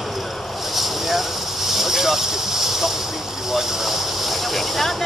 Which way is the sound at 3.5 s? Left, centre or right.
Centre.